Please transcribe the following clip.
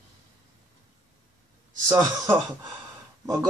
So, mi go